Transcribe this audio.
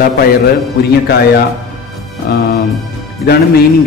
പയറ്, മുരിങ്ങക്കായ, ഇതാണ് മെയിൻ.